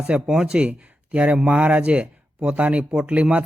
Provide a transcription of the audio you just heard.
પહોંચી ત્યારે મહારાજે પોતાની પોટલીમાં.